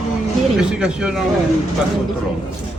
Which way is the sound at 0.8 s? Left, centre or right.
Centre.